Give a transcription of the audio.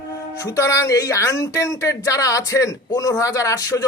সুতরাং এই আনটেন্টেড যারা আছেন 15,800 জন।